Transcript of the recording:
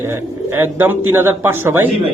একদম 3500 ভাই।